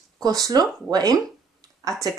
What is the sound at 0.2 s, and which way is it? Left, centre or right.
Speech, right.